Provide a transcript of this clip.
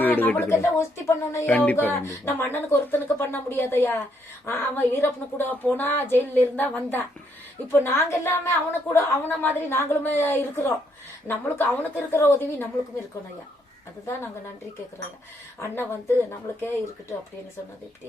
நம்மளுக்கு எல்லாம் ஒஸ்தி பண்ணணும் ஐயா. அவங்க நம்ம அண்ணனுக்கு ஒருத்தனுக்கு பண்ண முடியாதையா. அவன் வீரப்பனு கூட போனா ஜெயில இருந்தா வந்தான். இப்போ நாங்க எல்லாமே அவனை கூட அவனை மாதிரி நாங்களுமே இருக்கிறோம். நம்மளுக்கு அவனுக்கு இருக்கிற உதவி நம்மளுக்கும் இருக்கணும் ஐயா. அதுதான் நாங்க நன்றி கேட்கிறோம் ஐயா. அண்ணன் வந்து நம்மளுக்கே இருக்கட்டும் அப்படின்னு சொன்னது இப்படி.